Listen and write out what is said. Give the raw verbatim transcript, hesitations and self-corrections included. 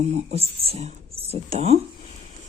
Ось це сюди.